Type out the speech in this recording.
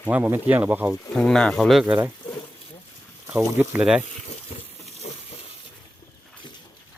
ว่าบ่แม่นเที่ยงหรอบ่เขาทางหน้าเขาเลิกเลยได้ เขาหยุดเลยได้